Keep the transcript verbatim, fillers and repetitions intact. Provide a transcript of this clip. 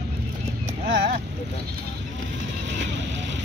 হ্যাঁ।